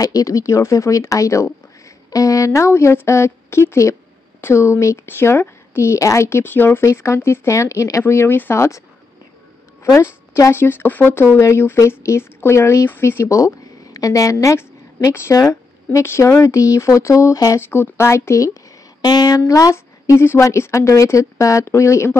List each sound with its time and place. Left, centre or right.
0.0 s speech: left
9.9 s speech: left
13.9 s a woman's voice: left
17.6 s speech: left
18.9 s speech: left